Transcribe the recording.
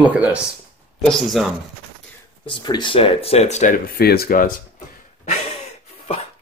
Look at this. This is pretty sad. Sad state of affairs, guys. Fuck.